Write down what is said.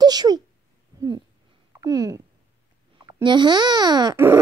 شوي.